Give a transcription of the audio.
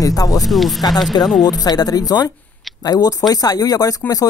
Acho que os caras estavam esperando o outro sair da trade zone. Aí o outro foi, saiu e agora eles começou.